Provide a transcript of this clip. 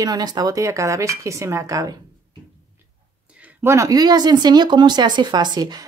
En esta botella cada vez que se me acabe. Bueno, yo ya os enseñé cómo se hace fácil.